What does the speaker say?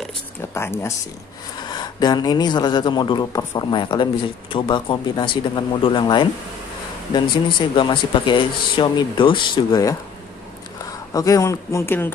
Guys, katanya sih. Dan ini salah satu modul performa ya. Kalian bisa coba kombinasi dengan modul yang lain. Dan di sini saya juga masih pakai Xiaomi Doze juga ya. Oke, mungkin untuk